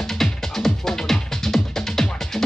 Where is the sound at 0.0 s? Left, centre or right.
Centre.